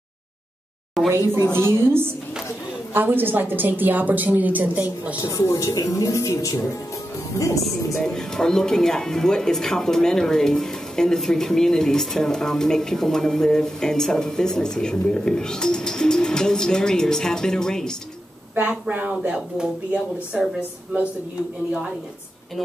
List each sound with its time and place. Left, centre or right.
1.0 s speech: centre
1.5 s a woman's voice: right
5.2 s speech: left
7.9 s speech: centre
18.5 s a woman's voice: right